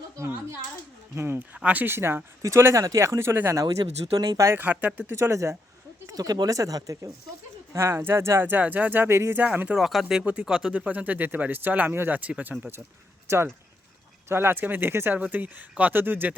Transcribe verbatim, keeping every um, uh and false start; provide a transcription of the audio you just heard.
হুম হুম আসিস না, তুই চলে যা না, তুই এখনই চলে যা না। ওই যে জুতো নেই পায়ে, খাটতে হাঁটতে তুই চলে যা। তোকে বলেছে থাকতে কেউ? হ্যাঁ, যা যা যা যা যা, বেরিয়ে যা। আমি তোর অকাত দেখবো তুই কত দূর পর্যন্ত যেতে পারিস। চল, আমিও যাচ্ছি পেছন পেছন। চল চল, আজকে আমি দেখে ছাড়বো তুই কত দূর যেতে।